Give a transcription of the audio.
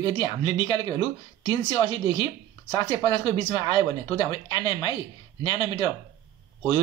यदि हामीले निकालेको भ्यालु 380देखि 750को बिचमा आयो भने त्यो चाहिँ हाम्रो एनएम है, न्यानोमिटर हो। यो।